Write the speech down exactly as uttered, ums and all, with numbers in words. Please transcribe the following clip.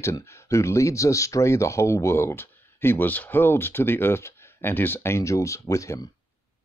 Who leads astray the whole world. He was hurled to the earth, and his angels with him.